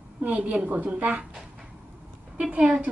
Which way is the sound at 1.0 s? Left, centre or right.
Centre.